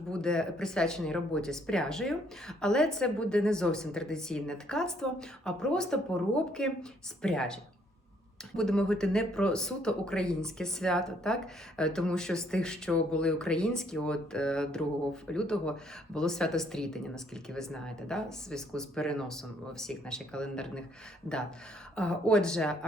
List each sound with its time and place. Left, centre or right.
0.1 s speech: centre
21.9 s speech: centre